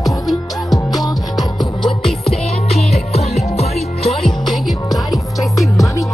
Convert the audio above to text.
Proving wrong. I do what they say I can't. They call me Cardi, Cardi, banging body, spicy mommy.